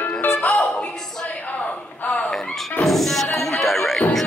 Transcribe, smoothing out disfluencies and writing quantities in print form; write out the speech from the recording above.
That's our house and school director.